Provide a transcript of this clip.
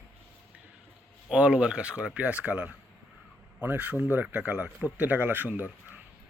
All over কাজ করা, পেঁয়াজ কালার, অনেক সুন্দর একটা কালার, প্রত্যেকটা কালার সুন্দর।